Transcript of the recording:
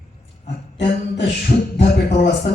अत्यंत शुद्ध पेट्रोल असतं.